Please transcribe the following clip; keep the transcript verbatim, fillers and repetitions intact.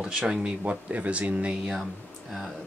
It's showing me whatever's in the um, uh,